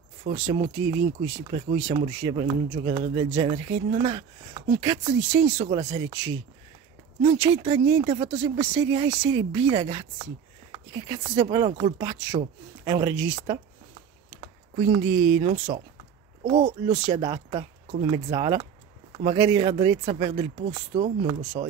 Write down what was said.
Forse motivi per cui siamo riusciti a prendere un giocatore del genere che non ha un cazzo di senso con la Serie C. Non c'entra niente, ha fatto sempre Serie A e Serie B, ragazzi. Di che cazzo stiamo parlando? Un colpaccio. È un regista. Quindi non so. O lo si adatta come mezzala, o magari Radrezza perde il posto, non lo so.